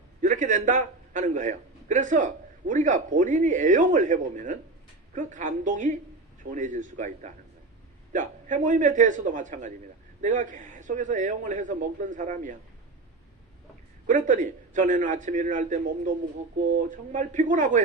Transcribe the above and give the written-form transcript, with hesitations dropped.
이렇게 된다 하는 거예요. 그래서 우리가 본인이 애용을 해보면은 그 감동이 전해질 수가 있다는 거예요. 자, 헤모힘에 대해서도 마찬가지입니다. 내가 계속해서 애용을 해서 먹던 사람이야. 그랬더니 전에는 아침에 일어날 때 몸도 무겁고 정말 피곤하고.